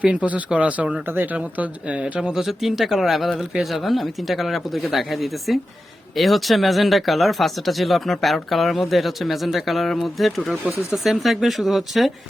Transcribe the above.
Print process করা আছে ওড়নাটাতে। এটার মধ্যে হচ্ছে তিনটা কালার অ্যাভেলেবেল পেয়ে যাবেন। আমি তিনটা কালার আপনাদেরকে দেখাই দিতেছি। এই হচ্ছে ম্যাজেন্ডা কালার। ফার্স্টটা ছিল আপনার প্যারট কালারের মধ্যে, এটা হচ্ছে ম্যাজেন্ডা কালারের মধ্যে। টোটাল প্রসেসটা সেম থাকবে, শুধু হচ্ছে।